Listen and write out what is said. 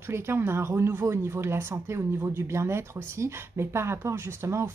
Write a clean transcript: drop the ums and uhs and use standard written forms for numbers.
Tous les cas, on a un renouveau au niveau de la santé, au niveau du bien-être aussi, mais par rapport justement au